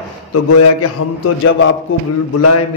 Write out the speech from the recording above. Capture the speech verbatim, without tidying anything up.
तो गोया कि हम तो जब आपको बुलाएं।